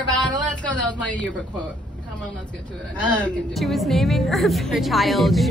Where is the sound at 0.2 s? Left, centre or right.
Centre.